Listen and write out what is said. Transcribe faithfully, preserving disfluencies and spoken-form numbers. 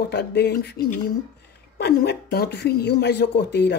Cortado bem fininho, mas não é tanto fininho, mas eu cortei ele.